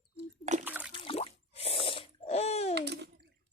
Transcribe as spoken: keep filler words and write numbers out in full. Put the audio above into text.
Uh.